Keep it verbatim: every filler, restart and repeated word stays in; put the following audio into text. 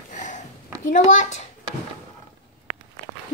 You know what?